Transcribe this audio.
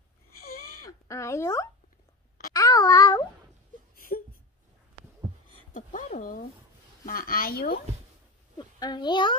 Maayong adlaw. 똑바로. Maayong. Maayong.